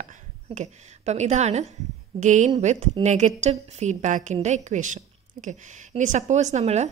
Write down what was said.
Okay, അപ്പം ഇതാണ് gain വിത്ത് negative ഫീഡ്ബാക്കിന്റെ ഇക്വേഷൻ. ഓക്കെ, ഇനി സപ്പോസ് നമ്മൾ